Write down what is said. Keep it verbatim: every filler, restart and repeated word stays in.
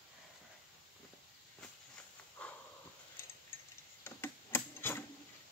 (no speech)